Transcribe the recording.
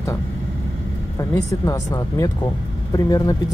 Поместит нас на отметку примерно.